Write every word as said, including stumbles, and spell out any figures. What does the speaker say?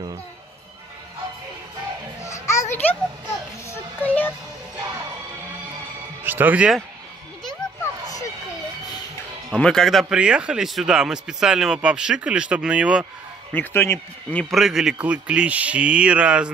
А где вы попшикали? Что где? Где вы попшикали? А мы когда приехали сюда, мы специально его попшикали, чтобы на него никто не, не прыгали, клещи разные.